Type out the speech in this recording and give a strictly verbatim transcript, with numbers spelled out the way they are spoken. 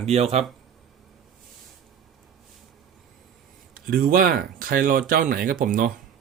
เดียวครับ หรือว่าใครรอเจ้าไหนครับผมเนาะ